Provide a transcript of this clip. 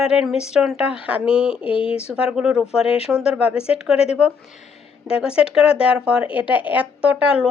মিশ্রণটা আমি এই সুপারগুলোর উপরে সুন্দরভাবে সেট করে দিব। দেখো, সেট করে দেওয়ার পর এটা এতটা।